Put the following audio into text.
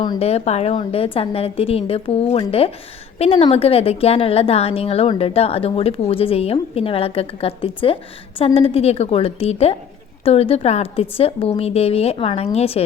ഉണ്ട്, പഴമുണ്ട്, ചന്ദനത്തിരിയുണ്ട്, പൂവുണ്ട്, പിന്നെ നമുക്ക് വിതയ്ക്കാനുള്ള ധാന്യങ്ങളും ഉണ്ട് കേട്ടോ. അതും കൂടി പൂജ ചെയ്യും. പിന്നെ വിളക്കൊക്കെ കത്തിച്ച് ചന്ദനത്തിരിയൊക്കെ കൊളുത്തിയിട്ട് തൊഴുത് പ്രാർത്ഥിച്ച് ഭൂമിദേവിയെ വണങ്ങിയ ശേഷം.